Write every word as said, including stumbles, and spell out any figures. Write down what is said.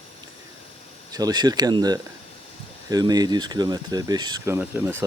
Çalışırken de evime yedi yüz kilometre, beş yüz kilometre mesafe.